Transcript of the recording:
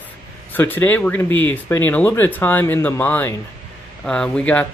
So today we're going to be spending a little bit of time in the mine. We got